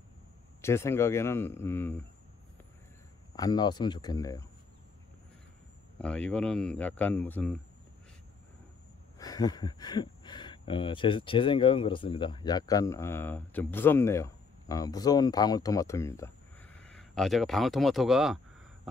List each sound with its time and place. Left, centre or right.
0.6 s a man's voice: centre
3.3 s a man's voice: centre
5.9 s speech: centre
9.2 s speech: centre